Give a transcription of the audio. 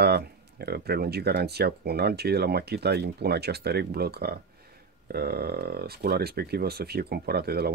Prelungi garanția cu un an. Cei de la Makita impun această regulă ca scula respectivă să fie cumpărată de la